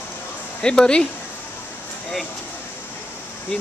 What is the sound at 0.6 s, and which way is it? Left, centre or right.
Speech, centre.